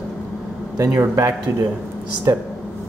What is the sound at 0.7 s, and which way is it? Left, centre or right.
A man's voice, right.